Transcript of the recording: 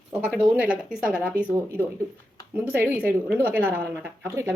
ఒక పక్క డౌన్గా ఇట్లా తీస్తాం కదా పీసు, ఇదో ఇటు ముందు సైడు ఈ సైడు రెండు ఒకేలా రావాలన్నమాట. అప్పుడు ఇట్లా.